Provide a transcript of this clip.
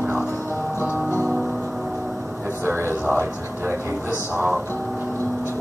If there is, I'd like to dedicate this song.